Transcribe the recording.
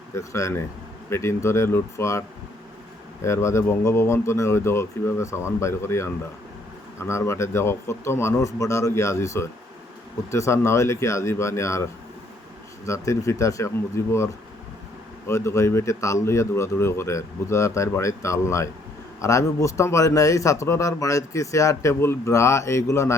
দেখরায়নি বেটিন্তরে লুটপাট। এর বাদে বঙ্গভবন তনে ওই দেখো কিভাবে সামান বাইর করি আনরা। আনার বাটে দেখো কত মানুষ বর্ডারও গিয়া আজিছইন। অত্যাচার না হইলে কি আজি বানি। আর জাতির পিতা শেখ মুজিবর ওই দেখো এই বেটি তাল লইয়া দৌড়াদৌড়ি করে, বুঝা যায় তাইর বাড়ির তাল নাই। আর আমি বুঝতাম পারি না এই ছাত্ররার বাড়িত কি chair table bra এইগুলা নাই।